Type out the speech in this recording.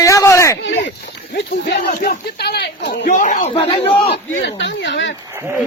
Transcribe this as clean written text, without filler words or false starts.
ရကောလေ။ ပြောရအောင် ဘာလဲပြော။